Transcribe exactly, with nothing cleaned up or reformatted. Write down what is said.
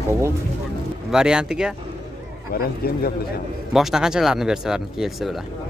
Cobalt. Variantiga? Variantga ham gaplashamiz. Boshdan qanchalarni bersa variantga kelsa bular?